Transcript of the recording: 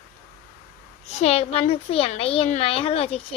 เช็คบันทึกเสียงได้ยินไหมฮัลโหลเช็ค